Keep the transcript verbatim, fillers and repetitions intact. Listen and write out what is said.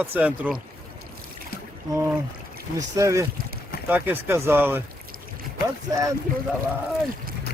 Центру. О, місцеві так і сказали. По центру давай.